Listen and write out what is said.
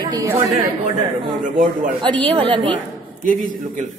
Border। और ये वाला भी? ये भी लोकल।